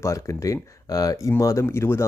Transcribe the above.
பார்க்கின்றேன். இம்மாதம் 20ஆம்.